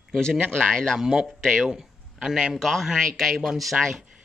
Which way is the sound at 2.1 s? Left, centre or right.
Centre.